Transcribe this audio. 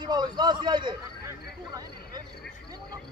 Malo, izlazi, ajde!